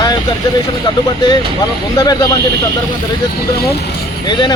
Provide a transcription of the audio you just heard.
ఆ యొక్క రిజర్వేషన్లకు అడ్డుపడితే వాళ్ళని పొందబెడతామని చెప్పి సందర్భంగా తెలియజేసుకుంటున్నాము. ఏదైనా.